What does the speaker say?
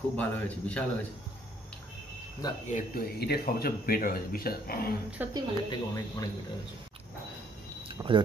খুব ভালো হয়েছে, বিশাল হয়েছে। না, এটা সবচেয়ে বেটার হয়েছে, বিশাল। সত্যি ভালো। এর থেকে অনেক অনেক বেটার হয়েছে। আচ্ছা।